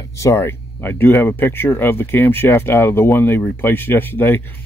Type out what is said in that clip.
Sorry, I do have a picture of the camshaft out of the one they replaced yesterday.